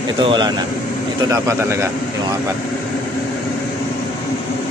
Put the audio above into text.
Ito wala na. Ito dapat talaga yung apat.